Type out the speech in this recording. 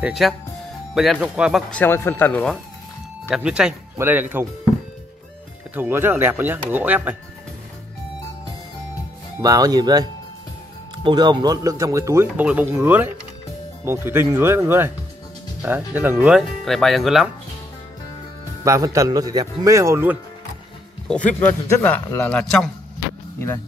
Để chép. Bây giờ em cho qua bác xem cái phân tần của nó, đẹp như tranh. Và đây là cái thùng. Cái thùng nó rất là đẹp nhá, gỗ ép này. Và nó nhìn đây, bông thơ ông nó đựng trong cái túi, bông này bông ngứa đấy, bông thủy tinh ngứa đấy, ngứa này. Đấy, rất là ngứa đấy, cái này bay là ngứa lắm. Và phân tần nó thì đẹp mê hồn luôn. Gỗ phíp nó rất là trong. Như này.